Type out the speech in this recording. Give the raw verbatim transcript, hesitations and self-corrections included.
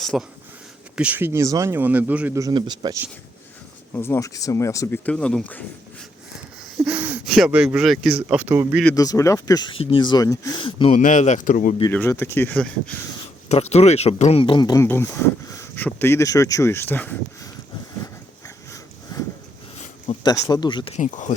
Тесла в пішохідній зоні, вони дуже і дуже небезпечні. Ну, знову ж таки, це моя суб'єктивна думка. Я би якби вже якісь автомобілі дозволяв в пішохідній зоні, ну не електромобілі, вже такі трактори, щоб брум-брум-брум-брум, щоб ти їдеш і чуєш. Так? От Тесла дуже тихенько ходить.